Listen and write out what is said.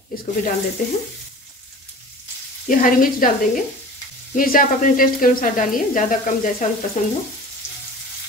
इसको भी डाल देते हैं। ये हरी मिर्च डाल देंगे। मिर्च आप अपने टेस्ट के अनुसार डालिए, ज़्यादा कम जैसा भी पसंद हो।